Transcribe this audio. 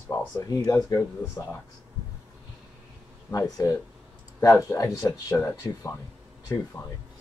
So he does go to the Sox. Nice hit. I just had to show that. Too funny. Too funny.